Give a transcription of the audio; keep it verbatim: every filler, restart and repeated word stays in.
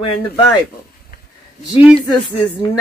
In the Bible. Jesus is